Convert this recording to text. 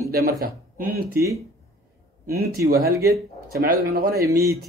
Dhe marka mti, mti waa hal geed, jamacadu wuxuu noqonaya miti.